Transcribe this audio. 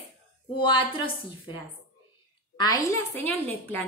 Cuatro cifras. Ahí las señas les